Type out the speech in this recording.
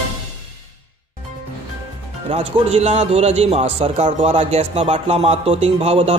રાજકોટ જિલ્લાના ધોરાજીમાં સરકાર દ્વારા ગેસના બાટલામાં તોતિંગ ભાવ વધારો.